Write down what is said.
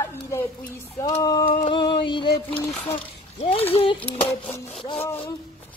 Il est puissant, il est puissant. Jésus, il est puissant.